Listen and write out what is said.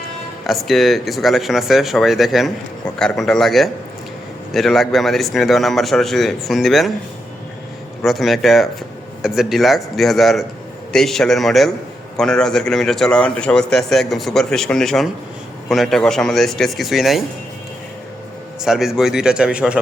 আজকে কিছু কালেকশন আছে, সবাই দেখেন কার কোনটা লাগে। যেটা লাগবে আমাদের স্ক্রিনে দেওয়া নাম্বার সরাসরি ফোন দিবেন। প্রথমে একটা এফজেড ডিলাক্স, 2023 সালের মডেল, 15,000 কিলোমিটার চলা, অনটেস্ট অবস্থায় আছে, একদম super fresh condition, কোনো একটা ঘষা মাজা স্ক্র্যাচ কিছুই নাই। সার্ভিস বই, দুইটা চাবি সহ সব।